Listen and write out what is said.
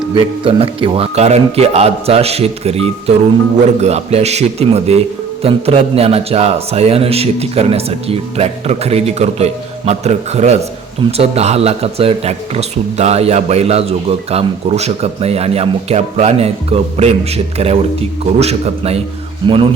व्यक्त नक्की व्हा, कारण की आजचा शेतकरी तरुण वर्ग आपल्या शेतीमध्ये तंत्रज्ञानाच्या साहाय्यानं शेती करण्यासाठी ट्रॅक्टर खरेदी करतोय. मात्र खरंच तुमचं 10 लाखाचं ट्रॅक्टरसुद्धा या बैलाजोगं काम करू शकत नाही आणि या मुक्या प्राण्याइतकं प्रेम शेतकऱ्यावरती करू शकत नाही. म्हणून.